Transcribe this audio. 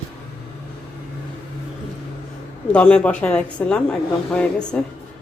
দমে বসায় রাখছিলাম, একদম হয়ে গেছে।